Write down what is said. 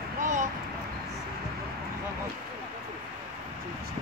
Bravo.